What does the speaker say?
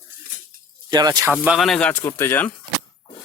যারা ছাদ বাগানে গাছ করতে যান।